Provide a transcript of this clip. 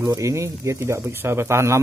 Lure ini dia tidak bisa bertahan lama.